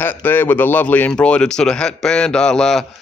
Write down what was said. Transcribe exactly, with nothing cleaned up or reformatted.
Hat there with a lovely embroidered sort of hat band a la